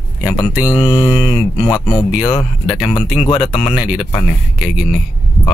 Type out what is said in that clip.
Yang penting muat mobil dan yang penting gue ada temennya di depan ya, kayak gini. Kalau